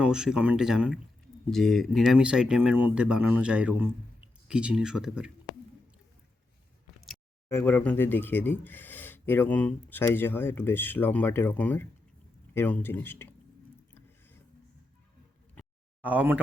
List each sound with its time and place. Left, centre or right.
0.0 s speech: centre
7.0 s speech: centre
16.0 s speech: centre